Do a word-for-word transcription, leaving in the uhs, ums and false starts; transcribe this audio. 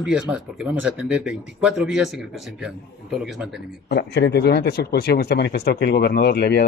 Vías más, porque vamos a atender veinticuatro vías en el presente año, en todo lo que es mantenimiento. Ahora, gerente, durante su exposición usted manifestó que el gobernador le había